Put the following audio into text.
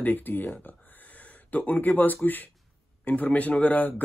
देखती है यहाँ का, तो उनके पास कुछ इन्फॉर्मेशन वगैरह।